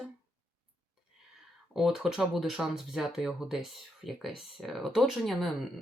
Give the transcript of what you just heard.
От, хоча буде шанс взяти його десь в якесь оточення, не,